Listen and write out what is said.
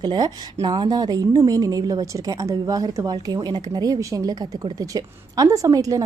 நான் தான் அதை இன்னுமே நினைவில் வச்சிருக்கேன். அந்த விவாகரத்து வாழ்க்கையும் எனக்கு நிறைய விஷயங்களை கற்றுக் கொடுத்துச்சு. அந்த சமயத்தில் நான்